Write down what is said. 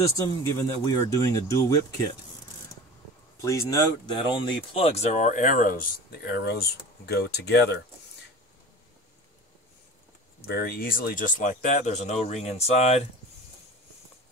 System, given that we are doing a dual whip kit. Please note that on the plugs there are arrows. The arrows go together very easily, just like that. There's an O-ring inside.